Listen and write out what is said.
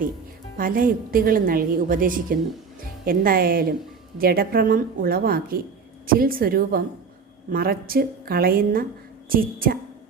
പല യുക്തികളും നൽകി ഉപദേശിക്കുന്നു. എന്തായാലും ജഡഭ്രമം ഉളവാക്കി ചിൽ സ്വരൂപം മറച്ചു കളയുന്ന ചിച്ച.